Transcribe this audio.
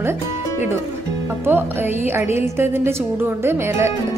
ഇടും. അപ്പോൾ ഈ അടിയിലത്തതിന്റെ ചൂട് കൊണ്ട് മേലെ.